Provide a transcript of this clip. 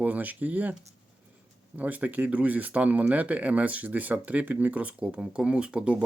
Позначки є. Ось такий, друзі, стан монети МС-63 під мікроскопом. Кому сподобався.